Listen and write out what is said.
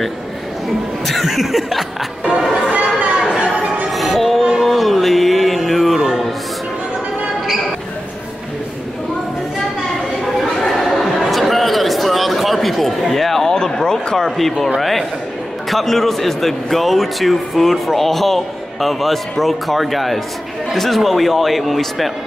Holy noodles. It's a paradise for all the car people. Yeah, all the broke car people, right? Cup noodles is the go-to food for all of us broke car guys. This is what we all ate when we spent